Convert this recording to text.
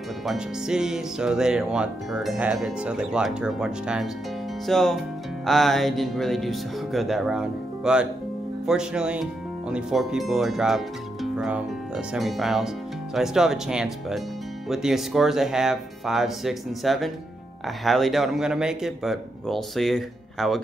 with a bunch of cities, so they didn't want her to have it, so they blocked her a bunch of times. So I didn't really do so good that round. But fortunately, only 4 people are dropped from the semifinals, so I still have a chance, but with the scores I have, 5, 6, and 7, I highly doubt I'm going to make it, but we'll see how it